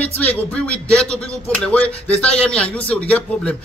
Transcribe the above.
Wey go bring we death or bring we problem wey dem start hear me and you say we dey get problem.